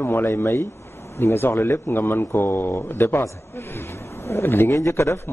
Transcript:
Moo lay may li nga soxla lépp nga mën koo dépenser. Li ngay njëkk a def.